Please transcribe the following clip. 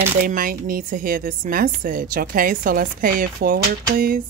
And they might need to hear this message, okay? So let's pay it forward, please.